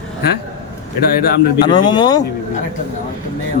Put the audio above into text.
হ্যাঁ, এটা আপনার আনোয়ার মামু। আরেকটা।